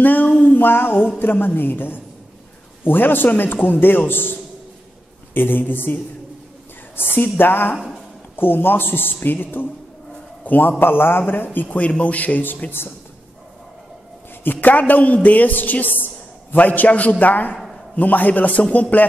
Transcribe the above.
Não há outra maneira. O relacionamento com Deus, ele é invisível. Se dá com o nosso espírito, com a palavra e com o irmão cheio do Espírito Santo. E cada um destes vai te ajudar numa revelação completa.